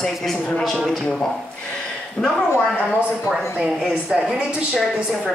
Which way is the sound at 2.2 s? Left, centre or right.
Left.